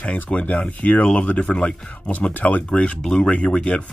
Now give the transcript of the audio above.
Tanks going down here. I love the different, like, almost metallic grayish blue right here we get.